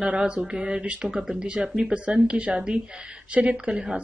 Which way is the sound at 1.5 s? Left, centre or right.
Right.